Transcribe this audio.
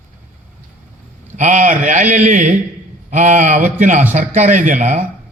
ಆ ರ್ಯಾಲಿಯಲ್ಲಿ ಆ ಅವತ್ತಿನ ಸರ್ಕಾರ ಇದೆಯಲ್ಲ.